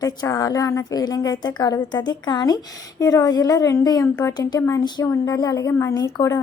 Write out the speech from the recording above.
చాలు అన్న ఫీలింగ్ అయితే కలుగుతుంది. కానీ ఈ రోజుల్లో రెండు ఇంపార్టెంట్, మనిషి ఉండాలి, అలాగే మనీ కూడా.